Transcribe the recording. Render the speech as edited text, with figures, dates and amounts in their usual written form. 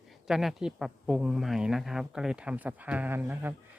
เจ้าหน้าที่ปรับปรุงใหม่นะครับ ก็เลยทำสะพานนะครับ